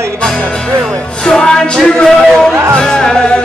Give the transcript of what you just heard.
Find your own path.